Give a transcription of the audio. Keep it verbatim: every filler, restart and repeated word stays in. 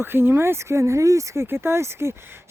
Німецької, англійської, китайської.